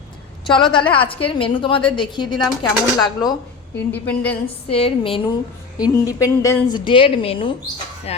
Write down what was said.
চলো তাহলে আজকের মেনু তোমাদের দেখিয়ে দিলাম, কেমন লাগলো ইন্ডিপেন্ডেন্সের মেনু, ইন্ডিপেন্ডেন্স ডের মেনু।